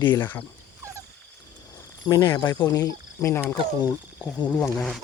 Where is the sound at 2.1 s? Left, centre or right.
Left.